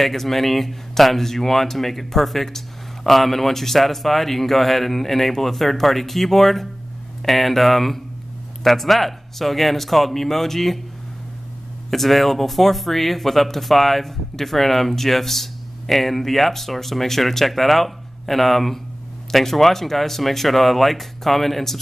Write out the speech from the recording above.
As many times as you want to make it perfect. And once you're satisfied, you can go ahead and enable a third-party keyboard, and that's that. So again, it's called Memoji. It's available for free with up to 5 different GIFs in the App Store, so make sure to check that out. And thanks for watching, guys. So make sure to like, comment, and subscribe.